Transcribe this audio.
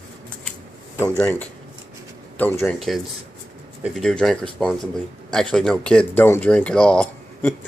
Don't drink. Don't drink, kids. If you do, drink responsibly. Actually, no, kids, don't drink at all.